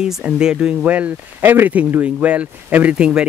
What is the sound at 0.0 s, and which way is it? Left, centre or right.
Speech, centre.